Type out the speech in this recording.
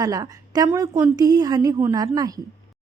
त्यामुळे कोणतीही हानी होणार नाही.